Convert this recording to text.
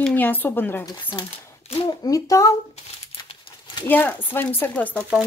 Не особо нравится. Ну, металл, я с вами согласна, вполне.